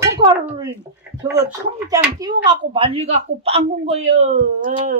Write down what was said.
콩가루를 저거 청장 띄워갖고 말려갖고 빵 거요.